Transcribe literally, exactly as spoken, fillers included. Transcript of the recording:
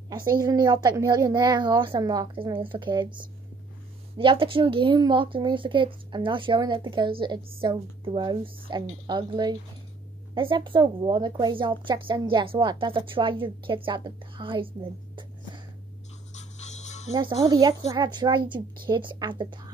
Yes, even the Optic Millionaire also marked as made for kids. The Optic Show game marked as made for kids. I'm not showing it because it's so gross and ugly. This episode one of Crazy Objects, and guess what? There's a Try YouTube Kids advertisement. And that's all the episodes I have Try YouTube Kids advertisement.